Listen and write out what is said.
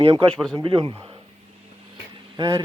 Yem kaç para sen biliyor musun? Her